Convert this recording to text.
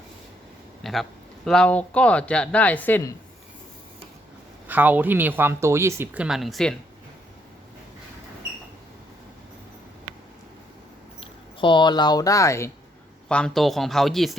นะครับ เราก็จะได้เส้น เพลาที่มีความโต 20 ขึ้นมา 1 เส้น พอเราได้ ความโตของเพลา